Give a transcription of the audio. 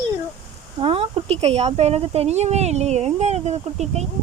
குட்டி கை. அப்போ எனக்கு தெரியவே இல்லையே, எங்கே இருக்குது குட்டி கை?